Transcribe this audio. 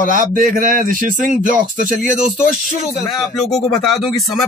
और आप देख रहे हैं ऋषि सिंह ब्लॉग्स। तो चलिए दोस्तों शुरू करते हैं। मैं आप लोगों को बता दूं कि समय